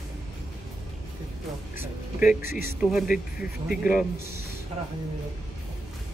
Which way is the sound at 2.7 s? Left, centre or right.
Centre.